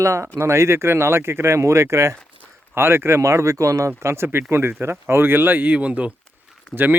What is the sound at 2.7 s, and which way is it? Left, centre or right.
Speech, right.